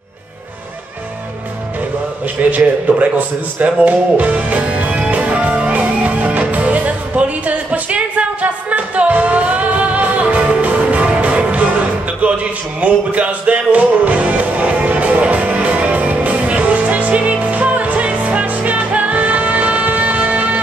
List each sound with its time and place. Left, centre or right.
2.5 s a man's voice: right
5.0 s music: right